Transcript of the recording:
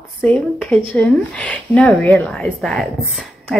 Same kitchen. You know, I realized that I